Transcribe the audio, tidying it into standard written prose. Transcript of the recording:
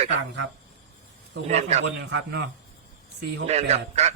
ต่างครับ ตัวหัวข้างบนนะครับเนาะ 468 แม่นครับ ก็